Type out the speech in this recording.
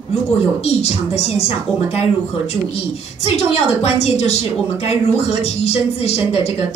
如果有异常的现象，我们该如何注意？最重要的关键就是我们该如何提升自身的这个。